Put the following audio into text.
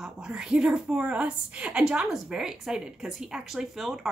Hot water heater for us. And John was very excited because he actually filled our